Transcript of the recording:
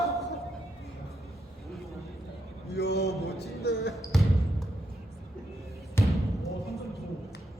이야, 멋진데. 3.9.